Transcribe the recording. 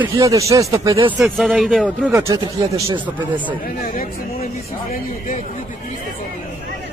4650, sada ide od druga 4650. Ne, rekao sam onoj emisiji Zrenjaninu 9300 sada ima.